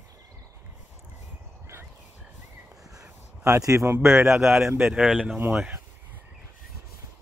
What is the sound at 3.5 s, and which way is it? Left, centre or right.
Speech, right.